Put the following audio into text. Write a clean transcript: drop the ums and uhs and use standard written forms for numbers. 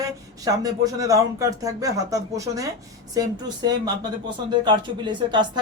সামনে পোর্শনে রাউন্ড কাট থাকবে, হাতার পোর্শনে same to same আপনাদের পছন্দের কারচুপি লেসের কাজ থাকবে।